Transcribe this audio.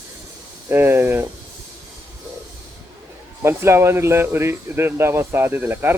മനസ്സിലാവാനുള്ള ഒരു ഇത് ഉണ്ടാവാൻ സാധ്യതയില്ല. കാരണം